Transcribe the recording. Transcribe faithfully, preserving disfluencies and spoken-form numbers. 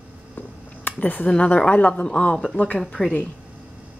This is another, I love them all, but look how pretty.